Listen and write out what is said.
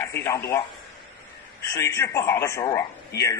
非常多，水质不好的时候啊，也。